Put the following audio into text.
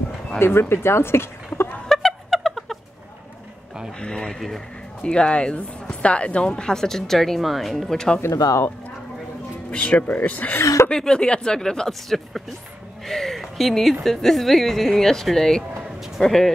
They rip it down to I have no idea. You guys, stop, don't have such a dirty mind. We're talking about strippers. We really are talking about strippers. He needs this. This is what he was using yesterday for her.